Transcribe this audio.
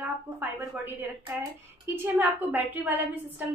आपको fibre body दे रखा है, पीछे में आपको बैटरी वाला भी सिस्टम।